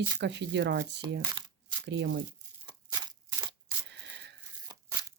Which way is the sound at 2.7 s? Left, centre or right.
Centre.